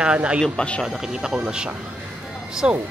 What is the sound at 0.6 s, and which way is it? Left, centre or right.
Speech, centre.